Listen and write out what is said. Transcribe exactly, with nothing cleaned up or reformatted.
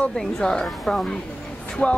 Buildings are from twelve.